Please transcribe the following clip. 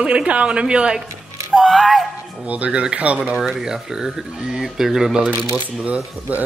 Gonna comment and be like, what? Well, they're gonna comment already after. They're gonna not even listen to the